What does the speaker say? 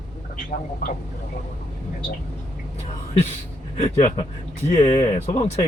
그러니까 주상복합이더라고. 괜찮아. 야, 뒤에 소방차.